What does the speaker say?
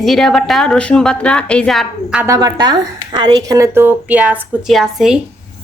জিরা বাটা, রসুন বাটা, এই যে আদা বাটা, আর এইখানে তো পেঁয়াজ কুচি আছেই।